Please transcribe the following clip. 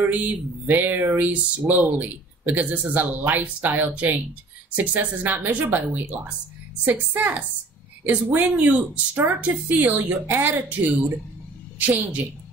Very, very slowly, because this is a lifestyle change. Success is not measured by weight loss. Success is when you start to feel your attitude changing.